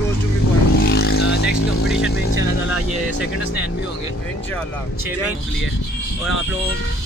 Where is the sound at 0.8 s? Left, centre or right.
Left.